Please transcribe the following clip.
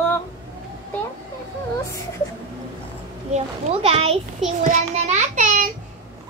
10 pesos. Yan po guys, simulan na natin.